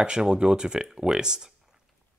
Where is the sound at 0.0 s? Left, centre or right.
Right.